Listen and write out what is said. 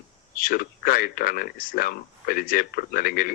ഷിർക്കായിട്ടാണ് ഇസ്ലാം പരിചയപ്പെടുന്നത്, അല്ലെങ്കിൽ.